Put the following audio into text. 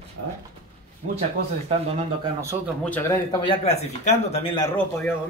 ¿Ah? Muchas cosas están donando acá a nosotros, muchas gracias. Estamos ya clasificando también la ropa día domingo.